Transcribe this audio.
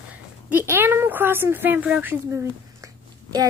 The Animal Crossing Fan Productions movie.